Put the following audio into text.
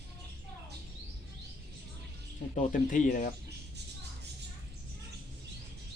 ให้โตเต็มที่เลยครับ